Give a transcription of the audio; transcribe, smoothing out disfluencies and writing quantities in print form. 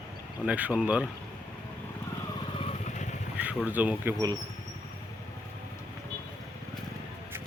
অনেক সুন্দর সূর্যমুখী ফুল।